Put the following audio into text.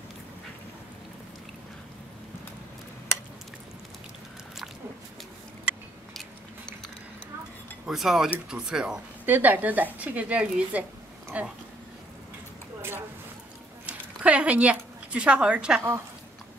我看我这个主菜啊。等等等等，吃个这鱼子。嗯。快点，你举上好好吃。哦。